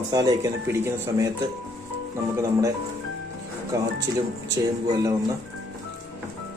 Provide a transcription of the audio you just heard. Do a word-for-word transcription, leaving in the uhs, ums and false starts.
മസാലയൊക്കെ ഒന്ന് പിടിക്കുന്ന സമയത്ത് നമുക്ക് നമ്മുടെ കാച്ചിലും ചേമ്പും എല്ലാം ഒന്ന്.